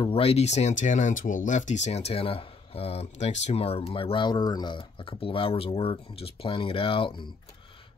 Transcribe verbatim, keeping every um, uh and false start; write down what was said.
Righty Santana into a lefty Santana. Uh, thanks to my, my router and a, a couple of hours of work, just planning it out and